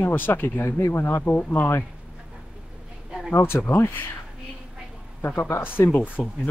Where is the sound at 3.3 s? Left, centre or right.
Left.